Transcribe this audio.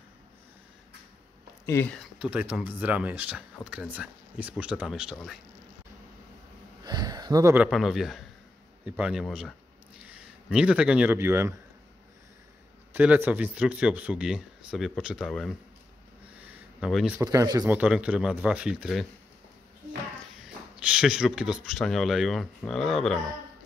I tutaj tą z ramy jeszcze odkręcę i spuszczę tam jeszcze olej. No dobra, panowie i panie może. Nigdy tego nie robiłem. Tyle co w instrukcji obsługi sobie poczytałem. No bo nie spotkałem się z motorem, który ma dwa filtry. Trzy śrubki do spuszczania oleju. No ale dobra, no.